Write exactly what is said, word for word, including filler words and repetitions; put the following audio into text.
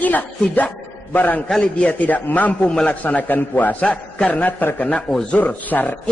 Gila. Tidak. Barangkali dia tidak mampu melaksanakan puasa karena terkena uzur syar'i.